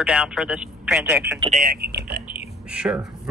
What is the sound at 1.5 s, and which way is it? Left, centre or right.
Speech, right.